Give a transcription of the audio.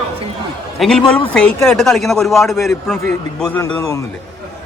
എങ്കിൽ പോലും ഫേക്ക് ആയിട്ട് കളിക്കുന്ന ഒരുപാട് പേര് ഇപ്പോഴും ബിഗ് ബോസിൽ ഉണ്ടെന്ന് തോന്നുന്നില്ലേ?